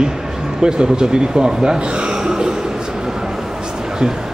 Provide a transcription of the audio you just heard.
Questo cosa vi ricorda? Sì.